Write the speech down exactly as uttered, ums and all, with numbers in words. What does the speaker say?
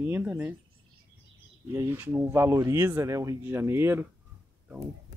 Ainda, né? E a gente não valoriza, né, o Rio de Janeiro. Então,